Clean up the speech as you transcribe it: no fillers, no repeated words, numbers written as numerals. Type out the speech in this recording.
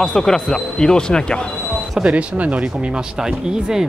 ーストクラスだ。移動しなきゃ。さて列車内に乗り込みました。以前